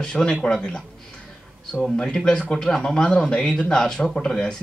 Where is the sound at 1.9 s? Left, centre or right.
Centre.